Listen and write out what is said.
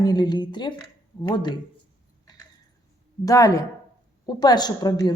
Мл води. Далі у першу пробірку.